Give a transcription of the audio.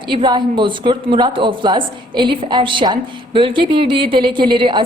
İbrahim Bozkurt, Murat Oflaz, Elif Erşen, Bölge Birliği delegeleri.